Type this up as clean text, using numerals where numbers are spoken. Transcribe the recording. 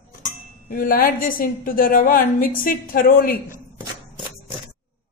We will add this into the rava and mix it thoroughly.